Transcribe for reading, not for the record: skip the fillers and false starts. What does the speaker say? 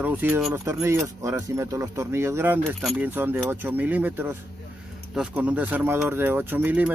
Introducidos los tornillos, ahora sí meto los tornillos grandes, también son de 8 milímetros. Entonces con un desarmador de 8 milímetros.